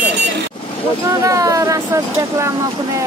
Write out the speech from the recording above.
स्वतन्त्र राष्ट्र देखला म कुनै।